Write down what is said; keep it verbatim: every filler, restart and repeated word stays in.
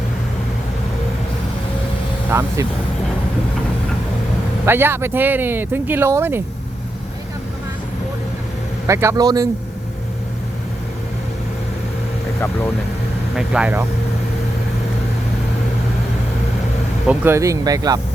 สามสิบ ระยะไปเทนี่ ถึงกิโลไหมนี่ ไปกลับโลนึง ไปกลับโลหนึ่งไม่ไกลหรอก ผมเคยวิ่งไปกลับ